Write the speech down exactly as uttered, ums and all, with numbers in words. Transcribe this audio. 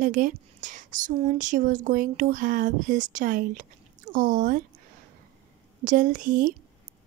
लगे। Soon she was going to have his child, और जल्द ही।